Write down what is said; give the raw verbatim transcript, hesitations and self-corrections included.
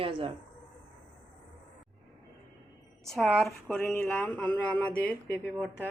যাক। সার্ভ করে নিলাম আমরা আমাদের পেঁপে ভর্তা।